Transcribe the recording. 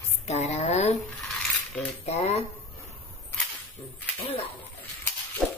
Sekarang kita tembak guys.